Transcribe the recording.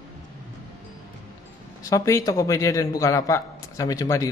Shopee, Tokopedia, dan Bukalapak. Sampai jumpa di